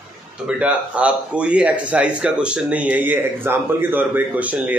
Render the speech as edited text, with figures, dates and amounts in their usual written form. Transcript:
तो बेटा आपको ये एक्सरसाइज का क्वेश्चन नहीं है, ये एग्जाम्पल के तौर पर एक क्वेश्चन लिया।